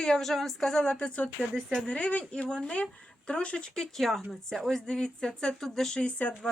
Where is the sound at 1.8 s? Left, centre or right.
Left.